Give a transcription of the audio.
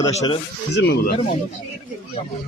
Arkadaşları sizin mi bu da?